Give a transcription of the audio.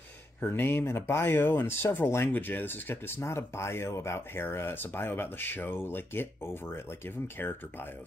Her name and a bio in several languages, except it's not a bio about Hera, it's a bio about the show. Like, get over it. Like, give them character bios.